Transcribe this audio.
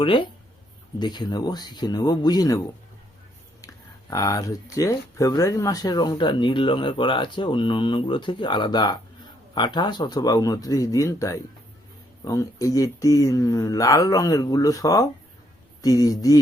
করে দেখে নেব, শিখে নেব, বুঝে নেব। আর হচ্ছে ফেব্রুয়ারি মাসের রংটা নীল রঙের করা আছে, অন্য অন্যগুলো থেকে আলাদা, 28 অথবা 29 দিন তাই। এবং এই যে লাল রঙের গুলো সব 30 দিন।